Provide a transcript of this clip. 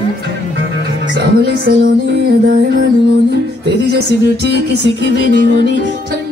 सांवली सलोनी अदाएं मनमोहनी, तेरी जैसी ब्यूटी किसी की भी नहीं होनी।